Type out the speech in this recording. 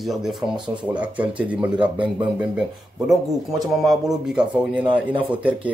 D'informations sur l'actualité du Mali rap, bang bang bang bang. Bon, donc kuma caman b'a bolo bi k'a fɔ aw ɲɛna, i n'a fɔ tel que.